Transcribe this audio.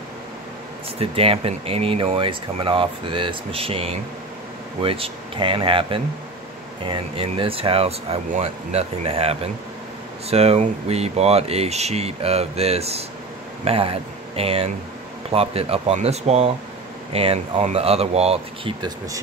It's to dampen any noise coming off this machine, which can happen. And in this house, I want nothing to happen. So we bought a sheet of this mat and plopped it up on this wall and on the other wall to keep this machine.